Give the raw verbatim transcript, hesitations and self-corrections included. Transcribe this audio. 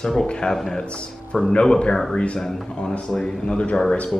Several cabinets for no apparent reason, honestly. Another dry erase board.